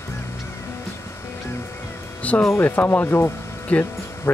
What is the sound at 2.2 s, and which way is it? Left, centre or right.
Speech, centre.